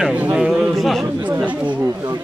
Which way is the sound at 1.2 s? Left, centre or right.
Right.